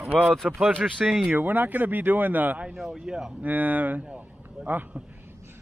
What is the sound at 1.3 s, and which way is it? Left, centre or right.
Speech, right.